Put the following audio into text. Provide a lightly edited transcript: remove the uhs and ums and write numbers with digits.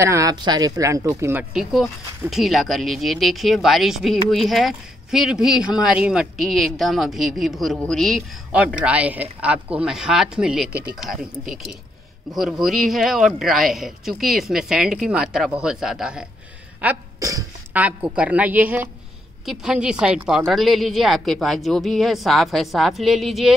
तरह आप सारे प्लांटों की मट्टी को ढीला कर लीजिए। देखिए बारिश भी हुई है, फिर भी हमारी मट्टी एकदम अभी भी भुरभुरी और ड्राई है। आपको मैं हाथ में लेके दिखा रही हूँ, देखिए भुरभुरी है और ड्राई है, क्योंकि इसमें सैंड की मात्रा बहुत ज़्यादा है। अब आपको करना ये है कि फंजीसाइड पाउडर ले लीजिए, आपके पास जो भी है, साफ़ है साफ़ ले लीजिए।